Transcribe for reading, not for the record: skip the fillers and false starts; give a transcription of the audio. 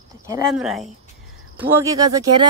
계란 후라이. 부엌에 가서 계란.